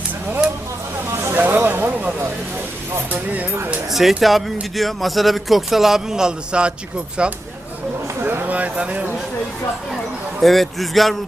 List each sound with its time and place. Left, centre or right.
1.1 s a sound: right
3.1 s speech: right
3.9 s a man's voice: centre
8.2 s a sound: right
8.4 s speech: right
10.4 s a man's voice: centre